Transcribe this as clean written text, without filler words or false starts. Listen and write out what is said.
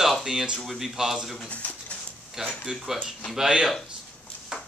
The answer would be positive 1. Okay, good question. Anybody else?